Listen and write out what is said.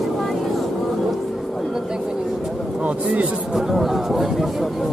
O, oczywiście.